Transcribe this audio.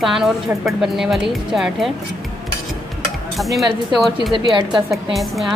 आसान और झटपट बनने वाली चाट है। अपनी मर्ज़ी से और चीज़ें भी ऐड कर सकते हैं इसमें।